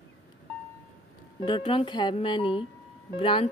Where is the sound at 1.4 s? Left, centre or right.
Left.